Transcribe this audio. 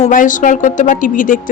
Mobile scroll করতে বা TV দেখতে।